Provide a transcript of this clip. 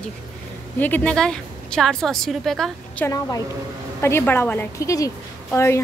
जी। ये कितने का है? 480 रुपये का चना वाइट, पर ये बड़ा वाला है, ठीक है जी। और यहाँ।